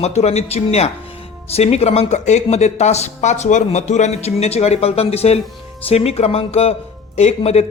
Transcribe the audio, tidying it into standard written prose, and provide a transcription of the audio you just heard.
मथुर आणि चिमण्या. सेमी क्रमांक 1 मध्ये तास 5 वर मथुर आणि चिमण्याची गाडी पलताना दिसेल. सेमी क्रमांक 1 मध्ये.